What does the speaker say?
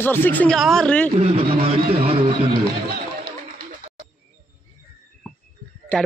6 இங்கே 6.